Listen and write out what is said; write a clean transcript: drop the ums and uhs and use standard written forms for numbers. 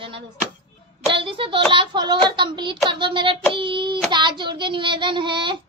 दोस्तों। जल्दी से 2 लाख फॉलोवर कंप्लीट कर दो मेरे, प्लीज, हाथ जोड़ के निवेदन है।